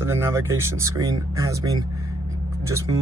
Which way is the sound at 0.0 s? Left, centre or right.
Centre.